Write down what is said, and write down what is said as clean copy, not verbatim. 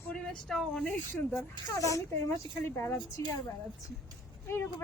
পরিবেশটাও অনেক সুন্দর। আর আমি তো এই মাসে খালি বেড়াচ্ছি আর বেড়াচ্ছি এইরকম।